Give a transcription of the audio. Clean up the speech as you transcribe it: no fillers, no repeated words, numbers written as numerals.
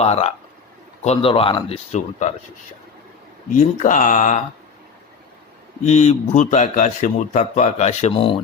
ద్వారా కొందరు ఆనందిస్తూ ఉంటారు శిష్య. ఇంకా ఈ భూతాకాశము, తత్వాకాశము,